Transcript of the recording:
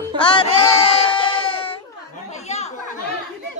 अरे।